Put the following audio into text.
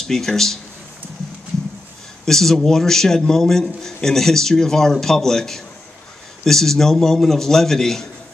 Speakers. This is a watershed moment in the history of our republic. This is no moment of levity.